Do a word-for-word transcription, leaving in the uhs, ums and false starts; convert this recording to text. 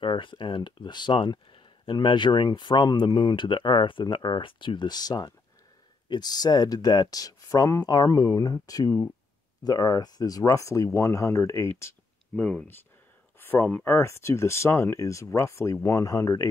Earth and the sun, and measuring from the moon to the Earth and the Earth to the sun. It's said that from our moon to the Earth is roughly one hundred eight moons. From Earth to the sun is roughly one hundred eight.